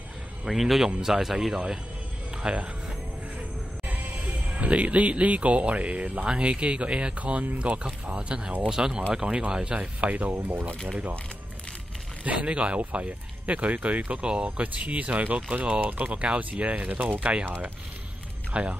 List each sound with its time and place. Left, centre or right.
0.5 s speech: centre
2.4 s speech: right
3.9 s speech: right
8.6 s speech: centre
9.7 s speech: right
12.3 s speech: right
14.2 s speech: right
14.6 s speech: right
18.5 s speech: right